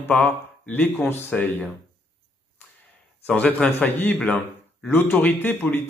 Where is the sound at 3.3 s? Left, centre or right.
Centre.